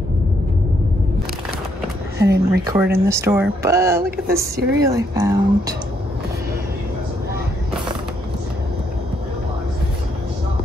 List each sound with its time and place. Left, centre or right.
2.2 s speech: right
2.6 s speech: centre
4.4 s speech: right
4.8 s speech: centre